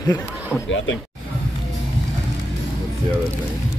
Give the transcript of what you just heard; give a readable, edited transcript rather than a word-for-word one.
Yeah, I think. What's the other thing?